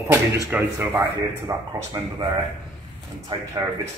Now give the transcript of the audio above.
I'll probably just go to about here to that cross member there and take care of this.